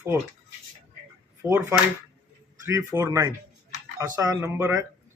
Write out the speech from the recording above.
4 45349 असा हा नंबर आहे.